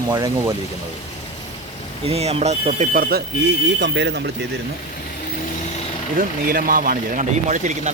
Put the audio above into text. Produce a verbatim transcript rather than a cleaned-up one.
മുഴങ്ങ് പോലെ ഇരിക്കുന്നത്. ഇനി നമ്മുടെ തൊട്ടിപ്പുറത്ത് ഈ ഈ കമ്പയിൽ നമ്മൾ ചെയ്തിരുന്നു. ഇത് നീലമാവാണ് ചെയ്തത്. കണ്ടോ, ഈ മുഴച്ചിരിക്കുന്ന.